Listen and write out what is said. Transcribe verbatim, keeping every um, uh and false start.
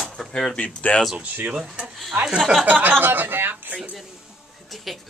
Prepare to be dazzled, Sheila. I love, I love a nap. Are you gonna, Dave?